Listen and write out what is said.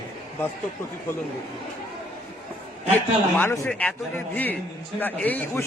বাস্তব প্রতিফলন ঘটল। মানুষের এত যে ভিড়, তা এই।